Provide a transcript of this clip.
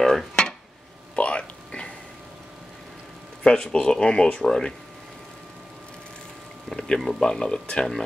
But the vegetables are almost ready. I'm going to give them about another 10 minutes.